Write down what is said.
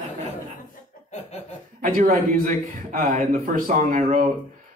I do write music, and the first song I wrote